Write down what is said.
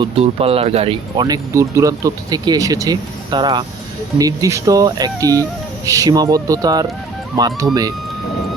দূরপাল্লার গাড়ি অনেক দূর দূরান্ত থেকে এসেছে। তারা নির্দিষ্ট একটি সীমাবদ্ধতার মাধ্যমে।